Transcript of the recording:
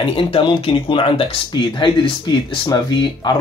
يعني انت ممكن يكون عندك speed، هيدي ال speed اسمها V.